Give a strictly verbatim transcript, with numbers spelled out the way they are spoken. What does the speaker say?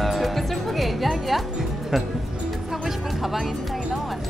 그렇게 슬프게 얘기하기야? 사고 싶은 가방이 세상에 너무 많다.